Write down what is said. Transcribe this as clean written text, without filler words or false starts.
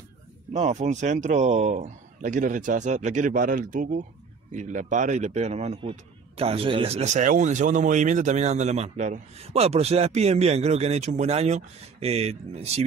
No, fue un centro, la quiere rechazar, la quiere parar el Tucu y la para y le pega la mano justo. Claro, el segundo movimiento también dando la mano. Claro. Bueno, pero se despiden bien, creo que han hecho un buen año. Si